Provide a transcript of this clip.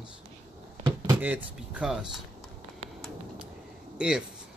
It's because if